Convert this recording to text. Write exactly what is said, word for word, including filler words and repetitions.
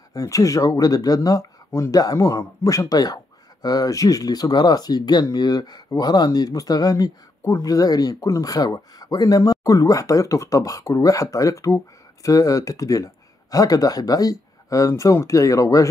نشجعوا ولاد بلادنا وندعموهم مش نطيحوا. آه، جيجلي، سوق أهراسي، قالمي، وهراني، مستغانمي، كلهم جزائريين، كلهم خاوة، وإنما كل واحد طريقته في الطبخ، كل واحد طريقته في التتبيلة. هكذا أحبائي، المثوم تاعي رواج.